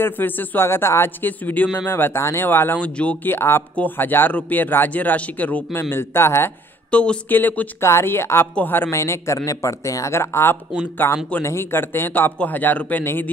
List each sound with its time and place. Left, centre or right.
0.0 s speech: left
3.3 s speech: left
6.9 s speech: centre
8.9 s speech: left